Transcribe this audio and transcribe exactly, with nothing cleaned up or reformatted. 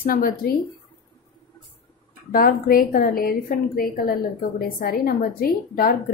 Number three dark grey கலரில், elephant grey கலரில் இருக்கக்கூடிய saree number three dark.